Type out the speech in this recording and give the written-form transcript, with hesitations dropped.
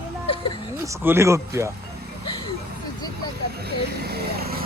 ಸ್ಕೂಲಿಗೆ ಹೋಗ್ತೀಯಾ?